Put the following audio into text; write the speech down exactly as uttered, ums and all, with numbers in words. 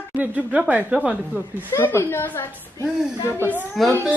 Babe, drop, drop her, drop her on the floor, please. Drop her. He knows how to speak. Drop her. My.